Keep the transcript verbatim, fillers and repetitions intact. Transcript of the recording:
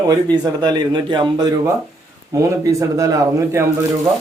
ഒരു പീസ് എടുത്താൽ ഇരുന്നൂറ്റി അമ്പത് രൂപ, മൂന്ന് പീസ് എടുത്താൽ അറുന്നൂറ്റി അമ്പത് രൂപ.